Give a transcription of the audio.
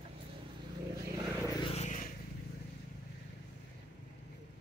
(no speech)